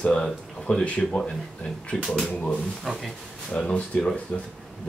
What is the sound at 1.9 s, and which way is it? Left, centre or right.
Speech, centre.